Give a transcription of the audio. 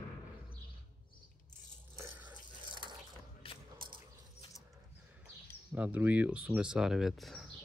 Na druhý 89.